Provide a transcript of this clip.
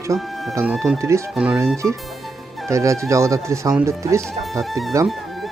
এটা নতুন 30, 15 ইঞ্চি। তো এটা হচ্ছে জগদ্ধাত্রী সাউন্ডের 30, ধাত্রীগ্রাম।